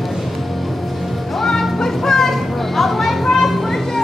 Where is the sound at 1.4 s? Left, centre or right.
Centre.